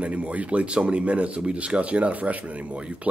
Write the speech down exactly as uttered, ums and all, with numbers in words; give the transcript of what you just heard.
Anymore. He's played so many minutes that we discussed. You're not a freshman anymore. You've played.